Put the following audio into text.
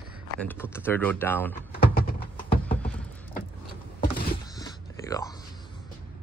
Then to put the third row down. There you go.